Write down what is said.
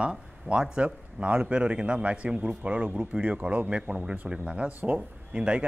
WhatsApp 4 பேர் வரைக்கும் தான் மேக்ஸிமம் குரூப் காலோ இல்லை குரூப் வீடியோ காலோ மேக் பண்ண முடியும்னு சொல்லியிருந்தாங்க. ஸோ இந்த ஐக்கான்.